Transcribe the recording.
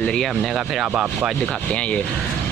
रही है। हमने कहा फिर आप आपको आज दिखाते हैं ये।